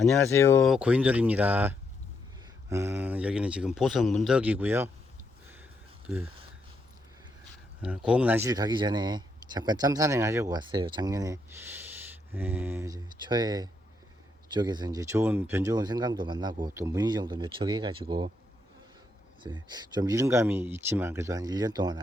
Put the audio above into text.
안녕하세요, 고인돌입니다. 여기는 지금 보성 문덕이고요. 고흥난실 가기 전에 잠깐 짬산행 하려고 왔어요. 작년에 초에 쪽에서 이제 좋은 변좋은 생강도 만나고 또 문의정도 몇 척 해가지고 좀 이른감이 있지만 그래도 한 1년 동안.